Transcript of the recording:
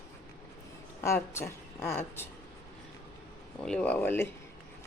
আচ্ছা আচ্ছা, ওলে বাবালে।